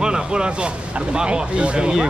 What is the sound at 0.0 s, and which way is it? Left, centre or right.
Speech, right.